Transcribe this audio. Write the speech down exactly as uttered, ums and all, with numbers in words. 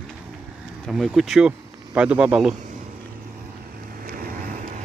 Tamo aí com o tio, pai do Babalu.